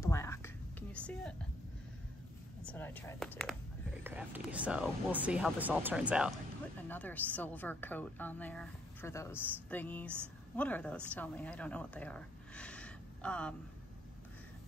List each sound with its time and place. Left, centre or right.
0.0 s a sound: centre
2.6 s a woman's voice: centre
4.0 s speech: centre
6.9 s a woman's voice: centre